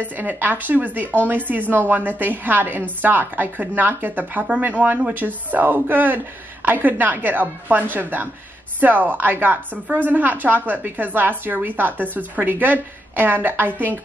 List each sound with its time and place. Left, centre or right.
0.2 s speech: right